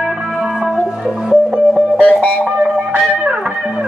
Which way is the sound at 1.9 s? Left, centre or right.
Left.